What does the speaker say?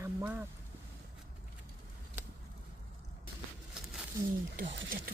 ามมาก นี่ดอกจะ